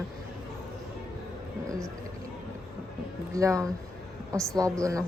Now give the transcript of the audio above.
Для ослабленого.